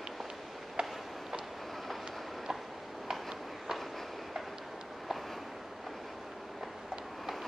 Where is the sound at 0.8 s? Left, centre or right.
Right.